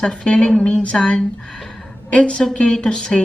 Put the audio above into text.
Sa feeling minsan, it's okay to say.